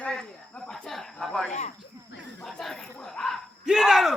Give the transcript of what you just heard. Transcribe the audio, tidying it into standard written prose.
இருந்தாலும்.